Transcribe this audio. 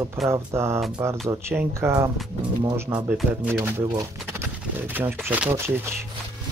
Prawda bardzo cienka, można by pewnie ją było wziąć, przetoczyć.